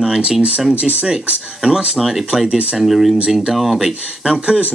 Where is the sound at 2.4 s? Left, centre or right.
Right.